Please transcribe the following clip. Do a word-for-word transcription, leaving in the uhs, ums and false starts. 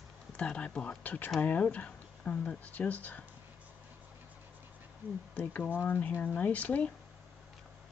That I bought to try out. And let's just, they go on here nicely.